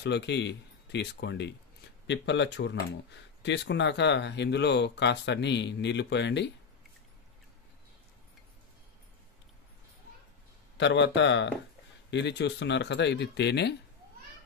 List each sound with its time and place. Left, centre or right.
0.0 s speech: left
10.8 s speech: left